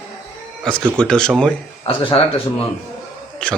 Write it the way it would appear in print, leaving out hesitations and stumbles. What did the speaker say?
আজকে কয়টার সময়? আজকে 8:30টার সময়।